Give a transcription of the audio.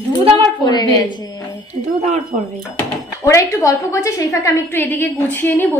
দুধ আমার পড়বে, দুধ আমার পড়বে। ওরা একটু গল্প করছে, সেই ফাঁকে আমি একটু এদিকে গুছিয়ে নিই।